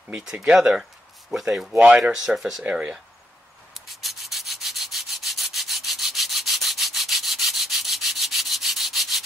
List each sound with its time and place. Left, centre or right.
0.2 s speech: centre
2.6 s speech: right
3.7 s rub: centre